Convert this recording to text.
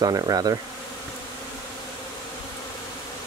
On it rather.